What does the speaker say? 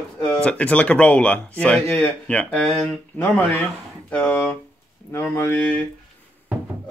It's like a roller. So, yeah. And normally.